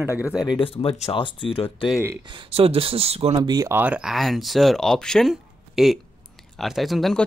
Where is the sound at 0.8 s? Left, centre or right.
Left.